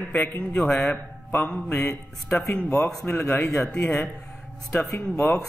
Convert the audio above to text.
Packing जो है pump में स्टफिंग बॉक्स में लगाई जाती है। Stuffing box.